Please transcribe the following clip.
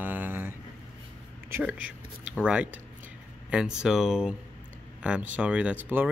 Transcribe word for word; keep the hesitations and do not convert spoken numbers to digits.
Church, right? And so I'm sorry that's blurry.